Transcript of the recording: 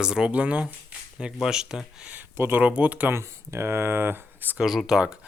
Зроблено, як бачите. По доработкам скажу так.